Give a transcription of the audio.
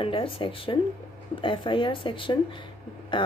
Under section FIR section.